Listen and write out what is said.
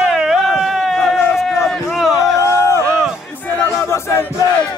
Todos conmigo. Y se lo damos en 3.